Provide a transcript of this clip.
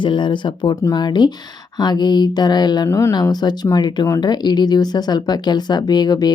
ಎಲ್ಲರೂ ಸಪೋರ್ಟ್ ಮಾಡಿ. ಹಾಗೆ ಈ ಥರ ಎಲ್ಲನೂ ನಾವು ಸ್ವಚ್ಛ ಮಾಡಿ ಇಟ್ಟುಕೊಂಡ್ರೆ ಇಡೀ ದಿವಸ ಸ್ವಲ್ಪ ಕೆಲಸ ಬೇಗ ಬೇಗ.